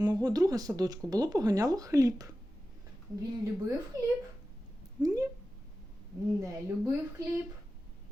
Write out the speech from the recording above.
Мого друга з садочку було погоняло Хліб. Він любив хліб? Ні. Не любив хліб.